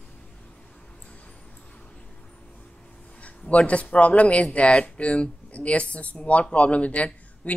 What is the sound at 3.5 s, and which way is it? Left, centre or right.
Speech, left.